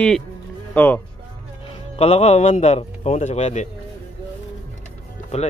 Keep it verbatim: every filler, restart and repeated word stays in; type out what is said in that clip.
Oh. Kala ko umandar. Pumunta si Kuya Di. Pala.